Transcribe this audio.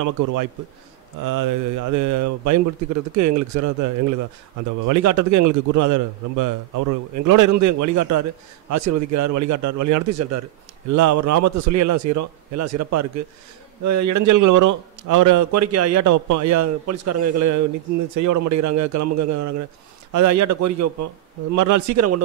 நமக்கு ஒரு வாய்ப்பு. அது பயன்படுத்திக்கிறதுக்கு எங்களுக்கு சிறந்த, எங்களுக்கு அந்த வழிகாட்டுறதுக்கு எங்களுக்கு குருநாதர் ரொம்ப அவர் எங்களோட இருந்து எங்கள் வழிகாட்டுறாரு, ஆசீர்வதிக்கிறார், வழிகாட்டுறார், வழி நடத்தி செல்றாரு. எல்லாம் அவர் நாமத்தை சொல்லி எல்லாம் செய்கிறோம், எல்லாம் சிறப்பாக இருக்குது. இடைஞ்சல்கள் வரும், அவரை கோரிக்கை ஐயாட்ட வைப்போம். ஐயா போலீஸ்காரங்க எங்களை நின்று செய்ய விட மாட்டேங்கிறாங்க, கிளம்புங்கிறாங்க. அது ஐயாட்ட கோரிக்கை வைப்போம். மறுநாள் சீக்கிரம் கொண்டு.